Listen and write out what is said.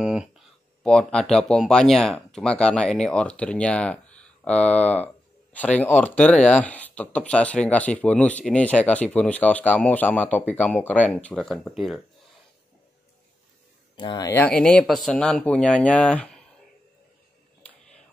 ada pompanya. Cuma karena ini ordernya sering order ya, tetap saya sering kasih bonus. Ini saya kasih bonus kaos kamu sama topi kamu keren, Juragan Bedil. Nah, yang ini pesanan punyanya.